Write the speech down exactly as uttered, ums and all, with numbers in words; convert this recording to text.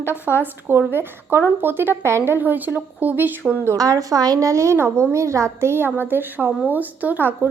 First করবে, কারণ প্রতিটা প্যান্ডেল হয়েছিল খুবই সুন্দর। আর ফাইনালি নবমীর রাতেই আমাদের সমস্ত ঠাকুর।